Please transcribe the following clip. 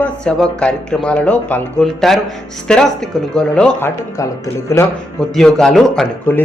సేవా కార్యక్రమాలలో పాల్గొంటారు. స్థిరాస్తి కొనుగోలులో ఆటంకాలు తొలగున. ఉద్యోగాలు అనుకూలి.